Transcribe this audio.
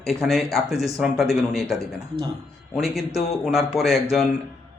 এখানে আপনি যে শ্রমটা দেবেন উনি এটা দিবে না। না। উনি কিন্তু ওনার পরে একজন।